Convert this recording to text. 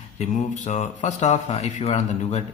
removed. So first off, if you are on the Nougat